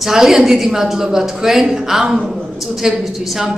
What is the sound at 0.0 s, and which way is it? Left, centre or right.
A woman's voice, centre.